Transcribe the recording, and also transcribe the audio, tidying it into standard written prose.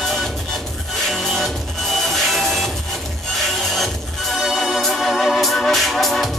(no speech)